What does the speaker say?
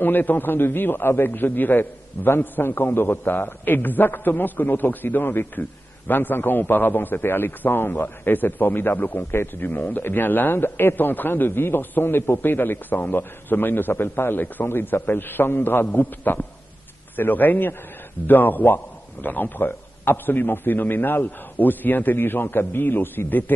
On est en train de vivre avec, je dirais, 25 ans de retard, exactement ce que notre Occident a vécu. 25 ans auparavant, c'était Alexandre et cette formidable conquête du monde. Eh bien, l'Inde est en train de vivre son épopée d'Alexandre. Seulement, il ne s'appelle pas Alexandre, il s'appelle Chandragupta. C'est le règne d'un roi, d'un empereur, absolument phénoménal, aussi intelligent qu'habile, aussi déterminé.